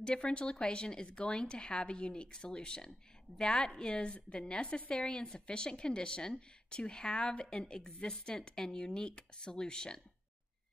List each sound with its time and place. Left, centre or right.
0.0 s a woman's voice: centre